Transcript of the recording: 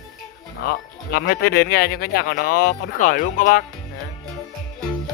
Đó, làm hết Tết đến nghe những cái nhạc của nó phấn khởi đúng không các bác? Đấy.